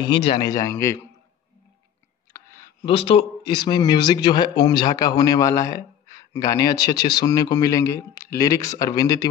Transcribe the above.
ही जाने जाएंगे। दोस्तों इसमें म्यूज़िक जो है ओम झा का होने वाला है। गाने अच्छे अच्छे सुनने को मिलेंगे। लिरिक्स अरविंद।